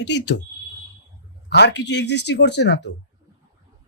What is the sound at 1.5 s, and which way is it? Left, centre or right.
Speech, left.